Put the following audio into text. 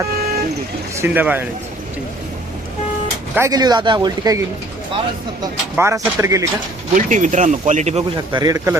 शिंदे. ठीक. काय गेली हो दादा गोल्टी? काय गेली? 1270 गेली का गोल्टी? मित्रांनो, क्वालिटी बघू शकता, रेड कलर.